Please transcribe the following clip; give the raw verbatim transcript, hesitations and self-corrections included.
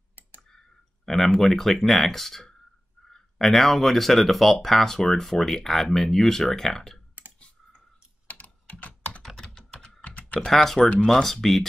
And I'm going to click Next. And now I'm going to set a default password for the admin user account. The password must be